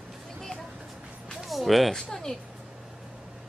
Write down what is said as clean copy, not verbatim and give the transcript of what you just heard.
왜? 確かに。